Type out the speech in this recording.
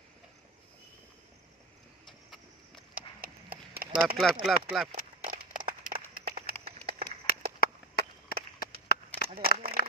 Clap, clap, clap, clap.